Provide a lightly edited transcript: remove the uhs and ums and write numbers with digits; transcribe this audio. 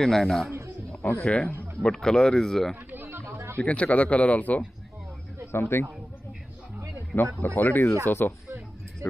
9. Okay, but color is, you can check other color also. Something. No, the quality is so-so.